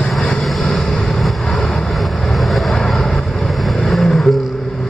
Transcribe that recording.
(no speech)